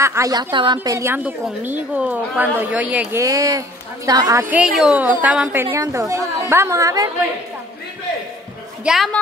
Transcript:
Allá estaban peleando conmigo cuando yo llegué. Aquellos estaban peleando. Vamos a ver, pues. Llamo.